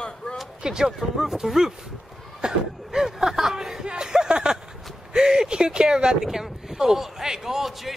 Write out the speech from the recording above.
You can jump from roof to roof. You care about the camera. Oh. Hey, go all Jason.